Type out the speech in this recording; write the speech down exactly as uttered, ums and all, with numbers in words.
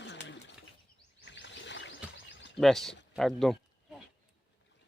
ব্যাস একদম।